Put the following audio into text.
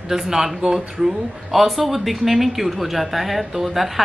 Does not go through. Also वो दिखने में cute हो जाता है, तो that.